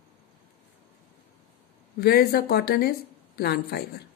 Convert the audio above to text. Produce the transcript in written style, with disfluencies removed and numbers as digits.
Where is the cotton is? Plant fiber.